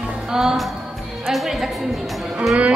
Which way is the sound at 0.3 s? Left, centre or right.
Centre.